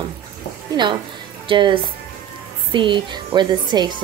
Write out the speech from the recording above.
You know, just see where this takes.